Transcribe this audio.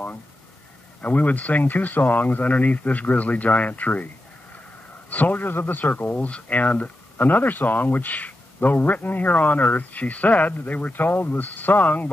And we would sing two songs underneath this grizzly giant tree. Soldiers of the Circles, and another song which, though written here on Earth, she said they were told was sung.